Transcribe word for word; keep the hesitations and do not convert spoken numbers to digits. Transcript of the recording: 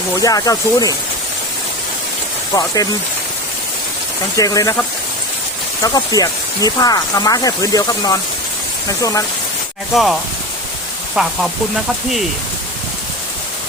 โหหญ้าเจ้าชู้นี่ เกาะเต็ม กางเกงเลยนะครับ แล้วก็เปียกมีผ้าขาวม้าแค่ผืนเดียวครับนอน ในช่วงนั้น ก็ ฝากขอบคุณนะครับที่